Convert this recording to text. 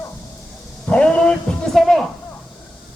도를 핑계삼아.